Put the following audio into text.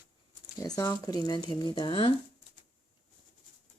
그래서 그리면 됩니다.